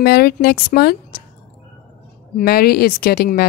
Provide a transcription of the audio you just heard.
Married next month? Mary is getting married.